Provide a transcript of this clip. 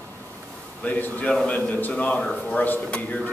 Ladies and gentlemen, it's an honor for us to be here.